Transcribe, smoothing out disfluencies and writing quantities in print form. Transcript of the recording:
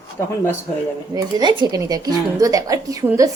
তখন ব্যাস হয়ে যাবে। বেশি না ছেঁকে নিতে হবে। কি সুন্দর দেখো, আর কি সুন্দর।